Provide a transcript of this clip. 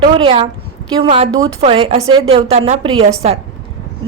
कटोऱ्या किंवा दूध, फळे असे देवतांना प्रिय असतात.